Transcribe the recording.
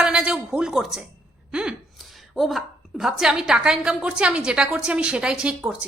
পারে না যে ও ভুল করছে। ও ভাবছে আমি টাকা ইনকাম করছি, আমি যেটা করছি আমি সেটাই ঠিক করছি।